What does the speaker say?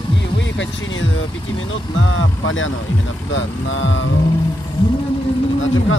И выехать в течение 5 минут на поляну, именно туда, на Джимхану.